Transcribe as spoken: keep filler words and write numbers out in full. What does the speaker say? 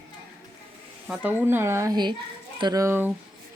आता उन्हाळा आहे तर.